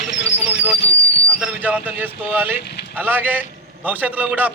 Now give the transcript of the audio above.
పిలుపును ఈరోజు అందరూ విజయవంతం చేసుకోవాలి. అలాగే భవిష్యత్తులో కూడా.